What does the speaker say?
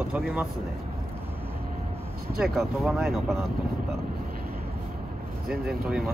飛びますね。ちっちゃいから飛ばないのかなと思ったら全然飛びます。